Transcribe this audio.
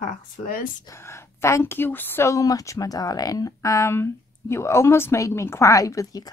Parcelers. Thank you so much, my darling. You almost made me cry with your